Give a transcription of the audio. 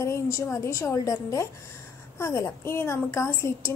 Inch മതി ഷോൾഡറിന്റെ അകലം. ഇനി നമുക്ക് ആ സ്ലിറ്റിന്റെ